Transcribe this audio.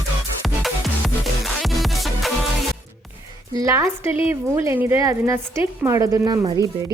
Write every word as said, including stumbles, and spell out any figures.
ಲಾಸ್ಟಲ್ಲಿ ವೂಲ್ ಏನಿದೆ ಅದನ್ನು ಸ್ಟಿಕ್ ಮಾಡೋದನ್ನು ಮರಿಬೇಡಿ.